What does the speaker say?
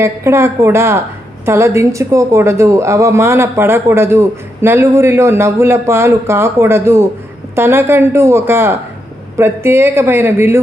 ఎక్కడా కూడా తలదించుకోకూడదు, అవమాన పడకూడదు, నలుగురిలో నవ్వుల పాలు కాకూడదు. తనకంటూ ఒక ప్రత్యేకమైన విలువ.